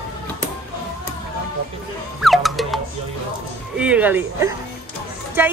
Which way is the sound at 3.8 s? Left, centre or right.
Centre.